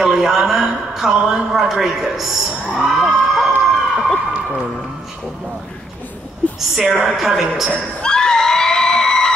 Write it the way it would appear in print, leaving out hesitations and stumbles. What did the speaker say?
Ileana Colin Rodriguez. Sarah Covington.